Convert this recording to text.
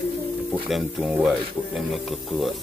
You put them too wide, put them little close.